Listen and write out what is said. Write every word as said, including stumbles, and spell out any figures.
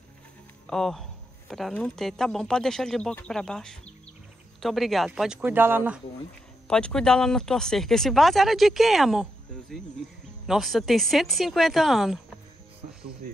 Ó, pra não ter. Tá bom, pode deixar ele de boca pra baixo. Muito obrigado. Pode cuidar lá na... Bom, pode cuidar lá na tua cerca. Esse vaso era de quem, amor? Nossa, tem cento e cinquenta anos.